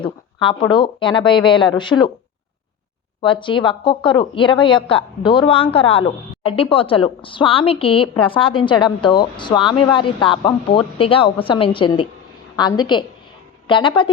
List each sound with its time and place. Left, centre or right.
0.0 s speech: centre
3.2 s a woman's voice: left